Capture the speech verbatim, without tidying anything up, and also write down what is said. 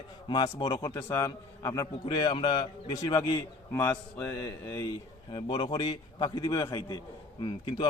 মাছ বড় করতে চান, আপনার পুকুরে আমরা বেশিরভাগই মাছ এই বড় করি প্রাকৃতিকভাবে খাইতে, কিন্তু।